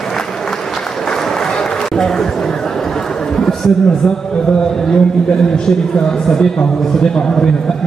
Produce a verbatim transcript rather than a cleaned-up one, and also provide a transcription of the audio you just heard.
الأستاذ مرزاق أبى اليوم إلا أن يشارك صديقه وصديق عمره.